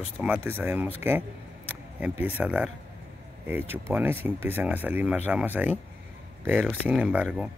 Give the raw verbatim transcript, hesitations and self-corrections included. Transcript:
Los tomates sabemos que empieza a dar eh, chupones y empiezan a salir más ramas ahí, pero sin embargo.